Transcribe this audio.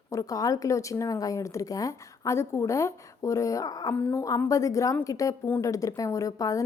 ஒரு 1/4 கிலோ சின்ன வெங்காயம் எடுத்திருக்கேன். அது கூட ஒரு 50 கிராம் கிட்ட பூண்டு எடுத்திருப்பேன். ஒரு